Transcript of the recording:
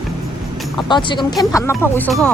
아빠 지금 캔 반납하고 있어서.